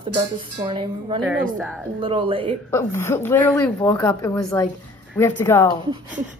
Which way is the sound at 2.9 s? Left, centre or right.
Centre.